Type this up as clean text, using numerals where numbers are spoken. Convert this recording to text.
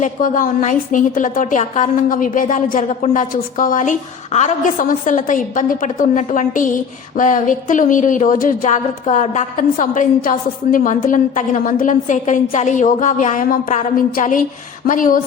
ఎక్కువగా ఉన్నాయి. స్నేహితులతోటి అకారణంగా విభేదాలు జరగకుండా చూసుకోవాలి. ఆరోగ్య సమస్యలతో ఇబ్బంది పడుతున్నటువంటి వ్యక్తులు మీరు ఈరోజు జాగ్రత్తగా డాక్టర్ని సంప్రదించాల్సి వస్తుంది. తగిన మందులను సేకరించాలి. యోగా, వ్యాయామం ప్రారంభించాలి. మరియు